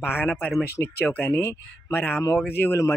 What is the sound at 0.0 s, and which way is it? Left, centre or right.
Speech, left.